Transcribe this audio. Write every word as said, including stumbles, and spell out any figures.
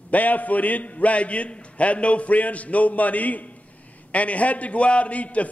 Barefooted, ragged, had no friends, no money, and he had to go out and eat the